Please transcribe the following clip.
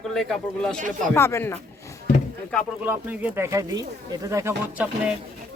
করলে এই কাপড়গুলো আসলে পাবেন পাবেন না। এই কাপড়গুলো আপনাকে দেখাই দিই। এটা দেখাবো হচ্ছে আপনার।